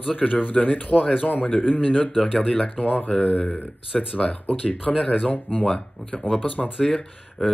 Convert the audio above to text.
Dire que je vais vous donner trois raisons en moins de une minute de regarder Lac Noir cet hiver. Ok, première raison, moi. Ok, on va pas se mentir.